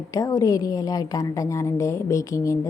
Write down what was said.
ഒരു ഏരിയയിലായിട്ടാണ് കേട്ടോ ഞാൻ എന്റെ ബേക്കിങ്ങിന്റെ.